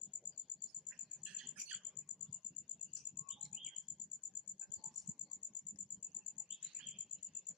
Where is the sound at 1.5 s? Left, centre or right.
Right.